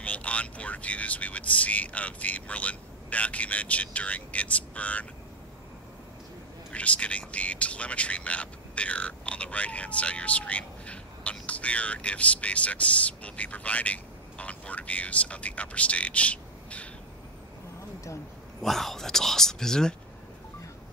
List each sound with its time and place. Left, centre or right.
0.0 s speech: centre
6.7 s speech: centre
18.6 s speech: centre